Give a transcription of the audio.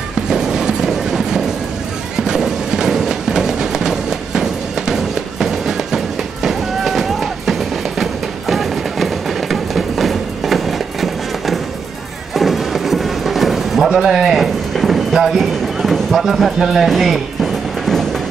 ಮೊದಲನೇದಾಗಿ ಪಥಸಂಚಲನೆಯಲ್ಲಿ.